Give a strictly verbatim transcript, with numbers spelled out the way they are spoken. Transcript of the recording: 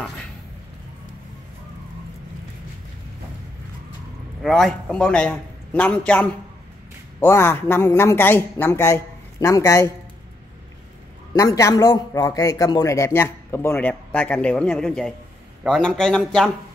Rồi combo này năm trăm. Ủa à, năm năm cây, năm cây, năm cây năm trăm luôn. Rồi cây combo này đẹp nha, combo này đẹp, tay cành đều lắm nha cô chú anh chị. Rồi năm cây năm trăm.